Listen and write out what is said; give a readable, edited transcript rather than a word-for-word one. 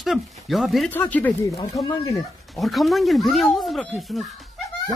Ya beni takip edin. Arkamdan gelin. Arkamdan gelin. Beni yalnız bırakıyorsunuz. Ya.